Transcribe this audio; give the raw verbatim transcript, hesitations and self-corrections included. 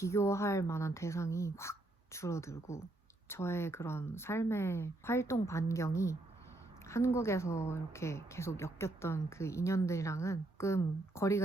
비교할 만한 대상이 확 줄어들고 저의 그런 삶의 활동 반경이 한국에서 이렇게 계속 엮였던 그 인연들이랑은 조금 거리가.